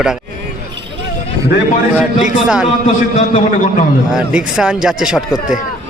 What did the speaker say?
Referee সিদ্ধান্ত ডিকসান। চূড়ান্ত সিদ্ধান্ত বলে গণ্য হবে। ডিকসান যাচ্ছে শট করতে।